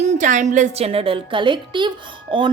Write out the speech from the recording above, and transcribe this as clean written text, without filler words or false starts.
Timeless general collective.